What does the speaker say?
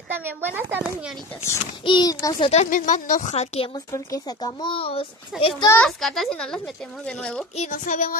También buenas tardes, señoritas. Y nosotras mismas nos hackeamos porque sacamos las cartas y no las metemos de nuevo. Y no sabemos.